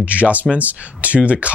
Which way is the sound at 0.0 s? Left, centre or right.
Right.